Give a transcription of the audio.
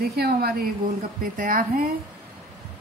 देखिए हमारे ये गोलगप्पे तैयार हैं।